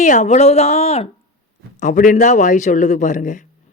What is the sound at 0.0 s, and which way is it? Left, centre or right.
A man's voice, left.